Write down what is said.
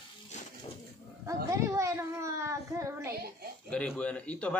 ગરીબ હોય એનું ઘર બનાવી દે. ગરીબ હોય એને ઈ તો.